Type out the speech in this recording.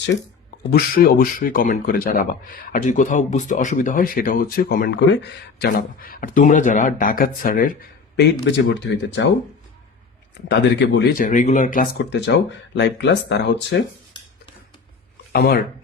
অবশ্যই অবশ্যই কমেন্ট করে জানাবা। আর যদি কোথাও বুঝতে অসুবিধা হয় সেটা হচ্ছে কমেন্ট করে জানাবা। আর তোমরা যারা ডাকাত স্যারের পেইড ব্যাচে ভর্তি হইতে চাও তাদেরকে বলি যে রেগুলার ক্লাস করতে চাও, লাইভ ক্লাস, তারা হচ্ছে আমার।